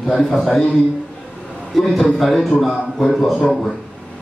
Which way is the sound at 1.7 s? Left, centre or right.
Centre.